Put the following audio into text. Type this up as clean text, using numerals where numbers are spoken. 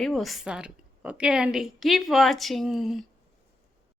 వస్తారు. ఓకే అండి, keep watching.